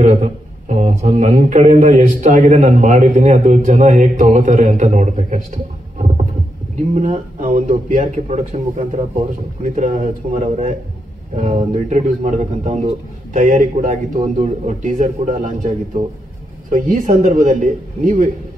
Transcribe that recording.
ಇರೋದು. ಸೊ ನನ್ನ ಕಡೆಯಿಂದ ಎಷ್ಟಾಗಿದೆ ನಾನು ಮಾಡಿದ್ದೀನಿ, ಅದು ಜನ ಹೇಗೆ ತಗೋತಾರೆ ಅಂತ ನೋಡ್ಬೇಕಷ್ಟೆ. ನಿಮ್ಮನ್ನ ಒಂದು PRK production ಮುಖಾಂತರ ಪವರ್ ಪುನೀತ್ ರಾಜ್ಕುಮಾರ್ ಅವರೇ ಒಂದು ಇಂಟ್ರೊಡ್ಯೂಸ್ ಮಾಡ್ಬೇಕಂತ ಒಂದು ತಯಾರಿ ಕೂಡ ಆಗಿತ್ತು, ಒಂದು ಟೀಸರ್ ಕೂಡ ಲಾಂಚ್ ಆಗಿತ್ತು. ಸೊ ಈ ಸಂದರ್ಭದಲ್ಲಿ ನೀವು